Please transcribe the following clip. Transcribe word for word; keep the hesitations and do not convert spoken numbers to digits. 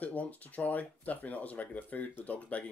It wants to try. Definitely not as a regular food. The dog's begging.